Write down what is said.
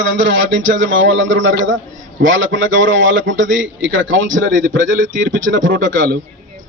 అందరూ ward incharge మా వాళ్ళందరూ ఉన్నారు కదా, వాళ్ళకున్న గౌరవం వాళ్ళకు ఉంటుంది. ఇక్కడ కౌన్సిలర్, ఇది ప్రజలు తీర్పిచ్చిన ప్రోటోకాల్.